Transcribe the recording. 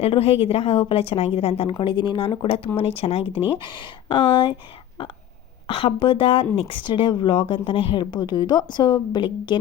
ಎಲ್ಲರೂ ಹೇಗಿದ್ದೀರಾ? I hope ಎಲ್ಲ ಚೆನ್ನಾಗಿದ್ದೀರಾ ಅಂತ ಅಂದ್ಕೊಂಡಿದ್ದೀನಿ. ನಾನು ಕೂಡ ತುಂಬಾ ಚೆನ್ನಾಗಿದ್ದೀನಿ. ಹಬ್ಬದ next day vlog ಅಂತಲೇ ಹೇಳ್ಬೋದು ಇದು. ಸೊ ಬೆಳಿಗ್ಗೆ.